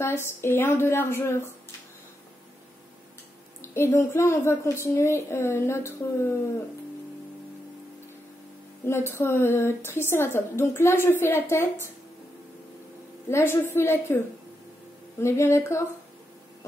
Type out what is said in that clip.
Et 1 de largeur. Et donc là, on va continuer notre tricératops. Donc là, je fais la tête. Là, je fais la queue. On est bien d'accord?